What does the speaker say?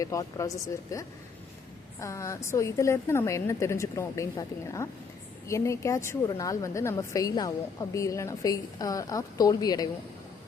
Thought process இருக்குது. So இதிலேருந்து நம்ம என்ன தெரிஞ்சுக்கிறோம் அப்படின்னு பார்த்தீங்கன்னா, என்னைக்காச்சும் ஒரு நாள் வந்து நம்ம ஃபெயில் ஆவோம், அப்படி இல்லைன்னா ஃபெயில் ஆர் தோல்வி அடைவோம்.